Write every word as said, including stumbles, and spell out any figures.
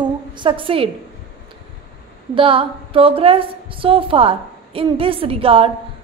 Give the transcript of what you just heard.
To succeed. The progress so far in this regard.